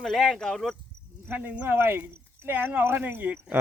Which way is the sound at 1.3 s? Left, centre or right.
Centre.